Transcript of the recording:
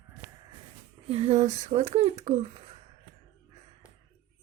Я зараз сфоткаю таку.